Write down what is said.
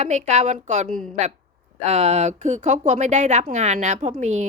อเมริกาวันก่อนแบบคือเขากลัวไม่ได้รับงานนะ เพราะมี